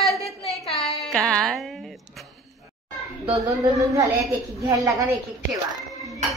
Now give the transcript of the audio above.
देत नाही काय. काय? दोन दोन दोन दोन झाले आहेत, एक एक घ्यायला लागा आणि एक एक ठेवा.